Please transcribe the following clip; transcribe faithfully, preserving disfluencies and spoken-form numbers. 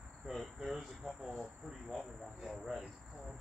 There, there is a couple of pretty level ones already. It's close.